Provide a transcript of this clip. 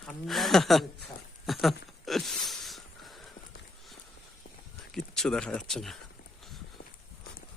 কিচ্ছু দেখা যাচ্ছে না।